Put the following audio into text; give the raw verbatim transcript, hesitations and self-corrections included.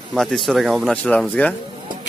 Matiz so'ragan obunachilarimizga.